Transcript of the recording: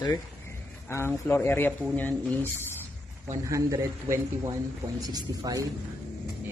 Ang floor area po niyan is 121.65.